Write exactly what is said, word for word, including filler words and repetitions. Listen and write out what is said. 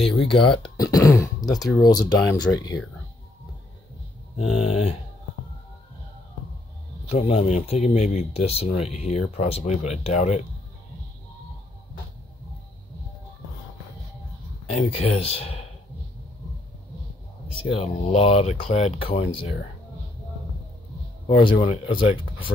We got the three rolls of dimes right here. Uh, don't know. I mean, I'm thinking maybe this one right here, possibly, but I doubt it. And because I see a lot of clad coins there. Or as you want to, as I prefer.